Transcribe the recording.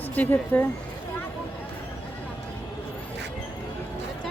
মিষ্টি খেতে।